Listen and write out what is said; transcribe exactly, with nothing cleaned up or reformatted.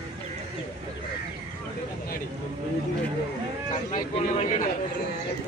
കരുളായി പോണ വഴിയാണ്.